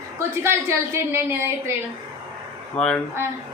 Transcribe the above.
കൊച്ചു കളിച്ച് കളിച്ച് എന്നെ എത്രയാണ്? 1. ആ.